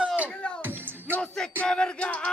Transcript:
No sé qué verga.